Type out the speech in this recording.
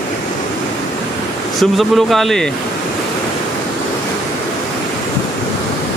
Zoom 10 kali.